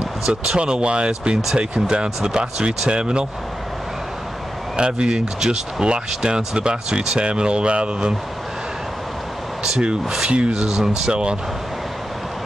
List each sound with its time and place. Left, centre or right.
0.0 s speech: right
4.7 s speech: right
9.6 s speech: centre